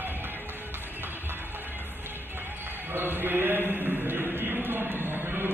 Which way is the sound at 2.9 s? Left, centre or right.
Right.